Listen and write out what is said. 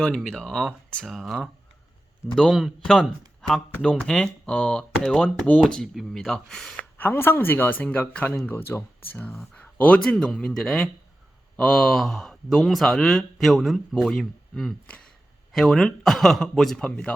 입니다. 자, 농현 학농회 회원 모집입니다. 항상 제가 생각하는 거죠. 자, 어진 농민들의 농사를 배우는 모임, 회원을 모집합니다.